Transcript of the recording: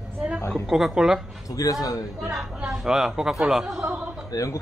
코카콜라? 독일에서는 이게 아, 코카콜라. 네, 영국.